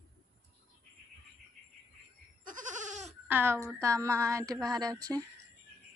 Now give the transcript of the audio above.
ଆଉ ତା ମା ଏଠି ବାହାରେ ଅଛି।